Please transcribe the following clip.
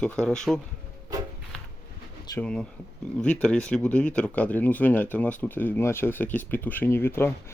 Все хорошо. Чи воно? Вітер, якщо буде вітер в кадрі, ну, звиняйте, у нас тут почалися якісь петушині вітра.